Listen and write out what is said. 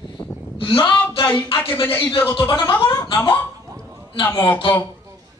No Ngai akĩmenya ithuĩ gũtũmba na magũrũ namo na moko.